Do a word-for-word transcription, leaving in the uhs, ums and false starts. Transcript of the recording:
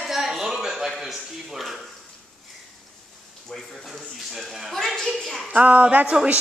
A little bit like those Keebler wafer cookies that have. What are Tic Tacs? Oh, that's what we